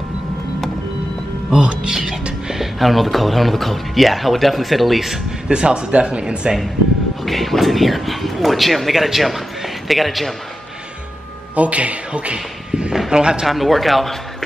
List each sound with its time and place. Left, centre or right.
1.6 s speech: right
2.4 s music: centre
2.8 s speech: centre
5.5 s speech: right
7.2 s speech: centre
11.5 s speech: right
13.1 s speech: right
13.5 s speech: centre